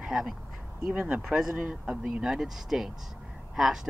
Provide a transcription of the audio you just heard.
Having. Even the President of the United States has to.